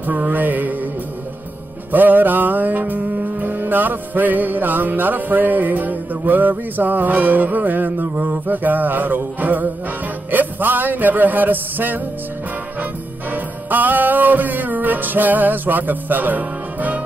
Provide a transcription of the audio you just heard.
Parade. But I'm not afraid, I'm not afraid. The worries are over and the rover got over. If I never had a cent, I'll be rich as Rockefeller.